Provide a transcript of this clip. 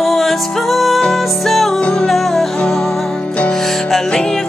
Was for so long. I leave.